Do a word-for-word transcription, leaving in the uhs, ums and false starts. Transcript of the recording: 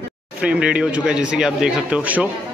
Frame ready हो चुका है, जैसे कि आप देख सकते हो। शो।